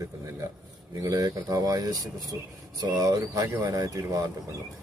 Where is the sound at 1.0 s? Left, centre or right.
Right.